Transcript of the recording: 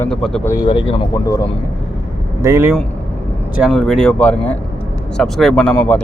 10 பதிவு வரைக்கும் நம்ம கொண்டு வரணுங்க. டெய்லியும் சேனல் வீடியோ பாருங்கள். சப்ஸ்கிரைப் பண்ணாமல் பார்த்தீங்கன்னா.